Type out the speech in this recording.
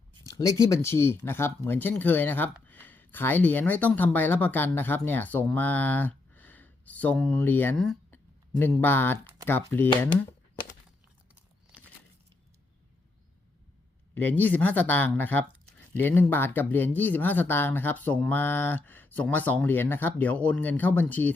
เลขที่บัญชีนะครับ เหมือนเช่นเคยนะครับ ขายเหรียญไม่ต้องทำใบรับประกันนะครับเนี่ยส่งเหรียญ1บาทกับเหรียญ25 สตางค์นะครับ เหรียญ1บาทกับเหรียญ25 สตางค์นะครับ ส่งมา2เหรียญนะครับ เดี๋ยวโอนเงินเข้าบัญชี